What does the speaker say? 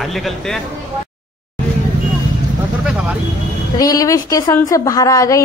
निकलते हैं। Railway station से बाहर आ गए।